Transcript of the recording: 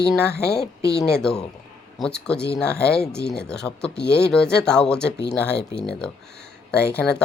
পিনা হ্যাঁ পিনে দো, মুঝকো জিনা হ্যায় জিনে দো, সব তো পিয়েই রয়েছে, তাও বলছে পিনা হ্যায় পিনে দো। তাই এখানে তো।